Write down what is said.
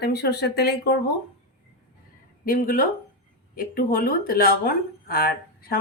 আমি সর্ষের তেলেই করব। ডিমগুলো একটু হলুদ, লবণ আর